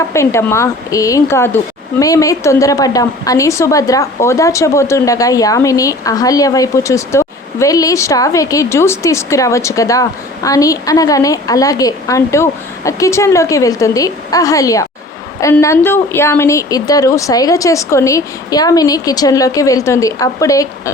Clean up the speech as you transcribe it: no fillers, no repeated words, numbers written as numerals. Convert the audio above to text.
తప్పేంటమ్మా, ఏం కాదు, మేమే తొందరపడ్డాం అని సుభద్ర ఓదార్చబోతుండగా యామిని అహల్య వైపు చూస్తూ, వెళ్ళి శ్రావ్యకి జ్యూస్ తీసుకురావచ్చు కదా అని అనగానే అలాగే అంటూ కిచెన్లోకి వెళ్తుంది అహల్య. నందు యామిని ఇద్దరు సైగ చేసుకొని యామిని కిచెన్లోకి వెళ్తుంది. అప్పుడే.